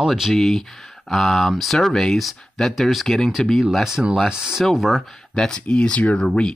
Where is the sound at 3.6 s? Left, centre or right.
Centre.